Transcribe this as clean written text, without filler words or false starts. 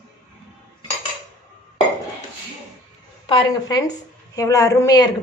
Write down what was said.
பாருங்கள் ஃப்ரெண்ட்ஸ், எவ்வளோ அருமையாக இருக்குது.